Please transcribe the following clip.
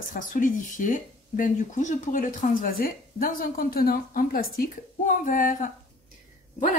Sera solidifié, du coup je pourrai le transvaser dans un contenant en plastique ou en verre. Voilà.